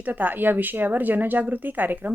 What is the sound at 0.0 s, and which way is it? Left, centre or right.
Speech, right.